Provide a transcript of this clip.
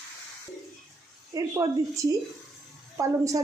এরপর দিচ্ছি পালং শাক।